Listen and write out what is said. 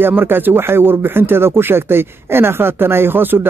Markaasi waxay warbixinteeda ku sheegtay in haatan ay hoos u.